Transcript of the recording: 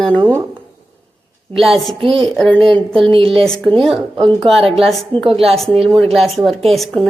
గ్లాసుకి 2 గంటలు నీళ్ళు వేసుకుని ఇంకో అర గ్లాస్ ఇంకో గ్లాస్ నీళ్ళు 3 గ్లాసుల వరకు వేసుకున్నాను.